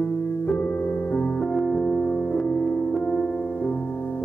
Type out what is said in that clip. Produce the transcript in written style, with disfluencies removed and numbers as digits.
(no speech)